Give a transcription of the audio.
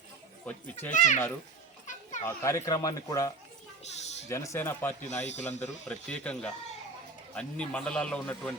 విచ్చేస్తున్నారు. ఆ కార్యక్రమాన్ని కూడా జనసేన పార్టీ నాయకులందరూ ప్రత్యేకంగా అన్ని మండలాల్లో ఉన్నటువంటి.